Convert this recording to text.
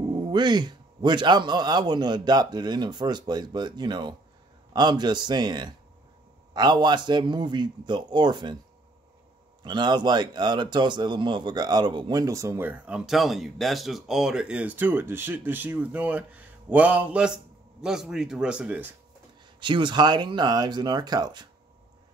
Which I wouldn't have adopted it in the first place, but you know, I'm just saying. I watched that movie, The Orphan, and I was like, I'd have tossed that little motherfucker out of a window somewhere. I'm telling you, that's just all there is to it. The shit that she was doing. Well, let's read the rest of this. She was hiding knives in our couch.